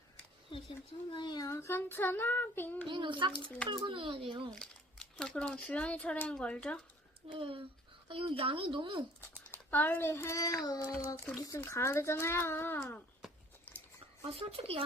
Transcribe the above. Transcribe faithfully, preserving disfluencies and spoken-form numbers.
네, 괜찮아요. 괜찮아. 빙. 이거 싹 풀고 해야 돼요. 자, 그럼 주연이 차례인 거 알죠? 네. 아, 이거 양이 너무. 빨리 해요. 곧 있으면 가야 되잖아요. 아, 솔직히.